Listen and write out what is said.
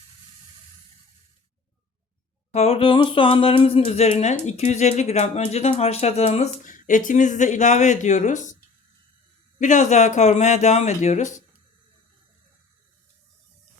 Kavurduğumuz soğanlarımızın üzerine 250 gram önceden haşladığımız etimizi de ilave ediyoruz. Biraz daha kavurmaya devam ediyoruz.